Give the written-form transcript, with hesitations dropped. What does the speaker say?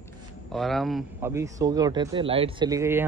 और हम अभी सो के उठे थे, लाइट चली गई है।